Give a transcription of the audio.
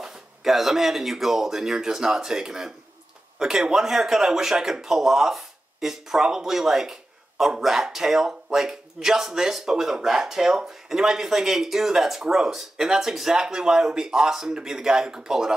Guys, I'm handing you gold and you're just not taking it. Okay, one haircut I wish I could pull off is probably like a rat tail. Like just this, but with a rat tail. And you might be thinking, ew, that's gross. And that's exactly why it would be awesome to be the guy who could pull it off.